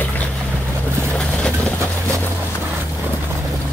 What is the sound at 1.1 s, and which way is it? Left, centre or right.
Vehicle, left.